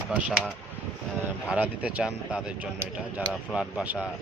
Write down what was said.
বাসা ভাড়া দিতে চান তাদের জন্য এটা। যারা ফ্ল্যাট বাসা।